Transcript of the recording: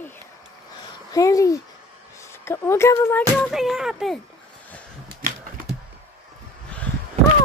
Andy, look at it like nothing happened.